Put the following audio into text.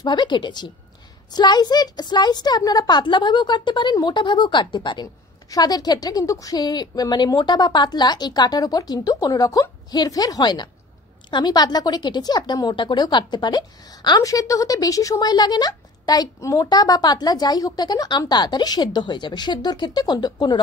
ভাবে কেটেছি। স্লাইসটা আপনারা পাতলাভাবেও কাটতে পারেন, মোটাভাবেও কাটতে পারেন। স্বাদের ক্ষেত্রে কিন্তু সে মানে মোটা বা পাতলা এই কাটার ওপর কিন্তু কোনো রকম হেরফের হয় না। আমি পাতলা করে কেটেছি, আপনারা মোটা করেও কাটতে পারেন। আম সেদ্ধ হতে বেশি সময় লাগে না, তাই মোটা বা পাতলা যাই হোক না কেন আম তাড়াতাড়ি সেদ্ধ হয়ে যাবে। সেদ্ধর ক্ষেত্রে কোনো